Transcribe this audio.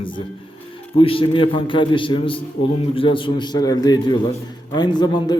Bu işlemi yapan kardeşlerimiz olumlu güzel sonuçlar elde ediyorlar. Aynı zamanda